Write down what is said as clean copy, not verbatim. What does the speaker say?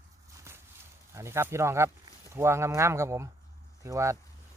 อันนี้ครับพี่น้องครับถั่วงามๆครับผม ถือว่า